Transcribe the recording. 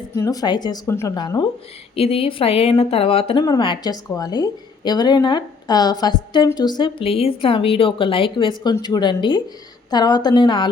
నేను ఫ్రై చేసుకుంటున్నాను. ఇది ఫ్రై అయిన తర్వాతనే మనం యాడ్ చేసుకోవాలి. ఎవరైనా ఫస్ట్ టైం చూస్తే ప్లీజ్ నా వీడియో ఒక లైక్ వేసుకొని చూడండి. తర్వాత నేను.